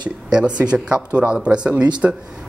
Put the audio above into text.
ela seja capturada por essa lista.